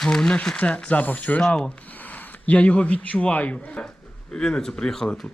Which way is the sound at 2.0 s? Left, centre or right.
Left.